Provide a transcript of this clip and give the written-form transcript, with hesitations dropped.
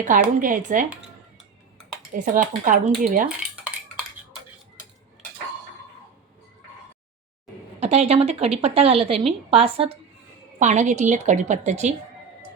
काढून घ्यायचं आहे. हे सगळं आपण काढून घेऊया. आता याच्यामध्ये कढीपत्ता घालत आहे मी. 5-7 पानं घेतलेली आहेत कढीपत्त्याची.